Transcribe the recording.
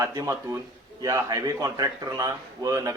माध्यमातून या हायवे कॉन्ट्रॅक्टरना व नगर.